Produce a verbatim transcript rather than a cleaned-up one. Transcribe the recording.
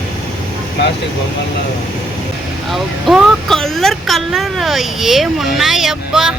Plastic బొమ్మల్లో. అబ్బో, colour colour ఏమున్నాయి అబ్బా.